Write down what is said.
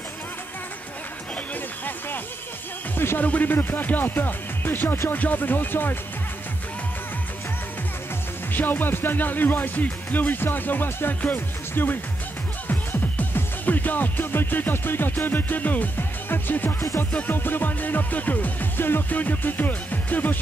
Big shout out William and Pack out there. Big shout John Jobbin, hold tight. Shout Webster, Natalie Ricey, Louis Size, West End crew, Stewie. We got to make it, we got to make it move. MC Attack is on the floor for the winding up the groove. You're looking good. Give us.